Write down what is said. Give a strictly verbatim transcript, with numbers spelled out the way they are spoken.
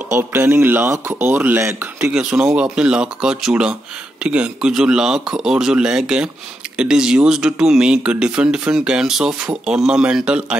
Obtaining lakh और lack, ठीक है, सुना होगा आपने लाख का चूड़ा, ठीक है, कि जो लाख और जो लैक है, it is used to make different different kinds of ornamental.